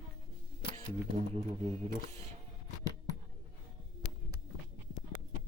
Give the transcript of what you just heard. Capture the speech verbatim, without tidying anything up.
İkisi birden zor oluyor biraz.